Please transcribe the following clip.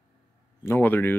No other news.